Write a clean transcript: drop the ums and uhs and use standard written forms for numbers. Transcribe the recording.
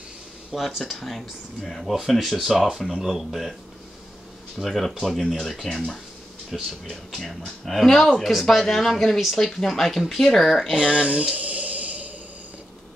Lots of times. Yeah, we'll finish this off in a little bit. Because I got to plug in the other camera. Just so we have a camera. No, because by then I'm going to be sleeping at my computer and...